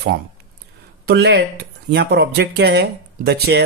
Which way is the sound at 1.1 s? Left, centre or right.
Right.